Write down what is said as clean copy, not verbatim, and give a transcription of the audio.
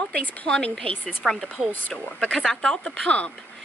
These plumbing pieces from the pool store because I thought the pump